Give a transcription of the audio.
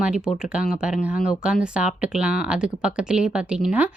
மாதிரி போட்டிருக்காங்க பாருங்கள். அங்கே உட்காந்து சாப்பிட்டுக்கலாம். அதுக்கு பக்கத்துலேயே பார்த்தீங்கன்னா.